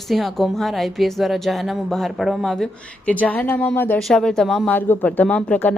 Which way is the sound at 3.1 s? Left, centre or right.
Left.